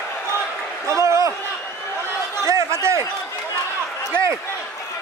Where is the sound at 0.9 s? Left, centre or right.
Right.